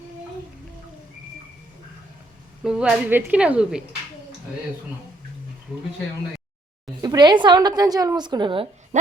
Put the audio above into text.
నువ్వు అది వెతికి నాకు చూపి. అదే చేస్తున్నా, చూపించే ఏమున్నది. ఇప్పుడు ఏం సౌండ్ వస్తుందని చెవులు మూసుకుంటున్నా.